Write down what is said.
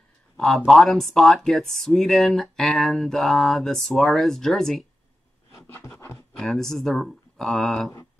Bottom spot gets Sweden and the Suarez jersey. And this is the